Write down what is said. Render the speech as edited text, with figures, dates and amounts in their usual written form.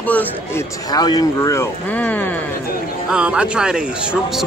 Bubba's Italian Grill. I tried a shrimp.